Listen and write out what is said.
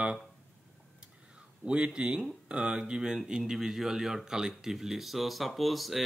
weighting given individually or collectively. So suppose